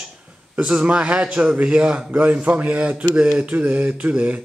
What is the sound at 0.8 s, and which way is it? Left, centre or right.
A man's voice, right.